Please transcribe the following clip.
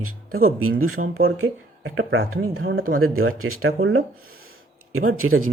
দেখো, বিন্দু সম্পর্কে একটা প্রাথমিক ধারণা তোমাদের দেওয়ার চেষ্টা করলাম। এবার যেটা জিনিস।